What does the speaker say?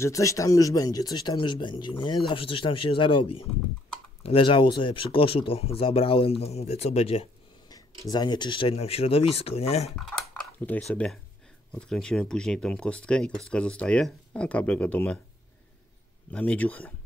Że coś tam już będzie, coś tam już będzie, nie? Zawsze coś tam się zarobi. Leżało sobie przy koszu, to zabrałem, no mówię, co będzie zanieczyszczać nam środowisko, nie? Tutaj sobie odkręcimy później tą kostkę i kostka zostaje, a kable wiadomo na miedziuchę.